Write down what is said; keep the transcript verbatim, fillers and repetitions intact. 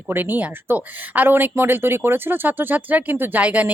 করে নিয়ে আসতো। আরও অনেক মডেল তৈরি করেছিল ছাত্রছাত্রীরা, কিন্তু জায়গা নেই।